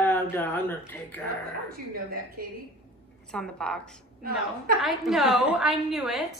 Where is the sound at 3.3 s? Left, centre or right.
Centre.